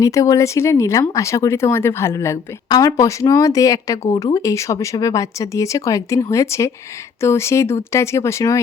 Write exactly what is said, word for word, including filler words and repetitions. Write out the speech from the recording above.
নিতে বলেছিলে, নিলাম। আশা করি তোমাদের ভালো লাগবে। আমার পশন মামাদের একটা গরু এই সবে সবে বাচ্চা দিয়েছে, কয়েকদিন হয়েছে। তো সেই দুধটা আজকে পশন মামা।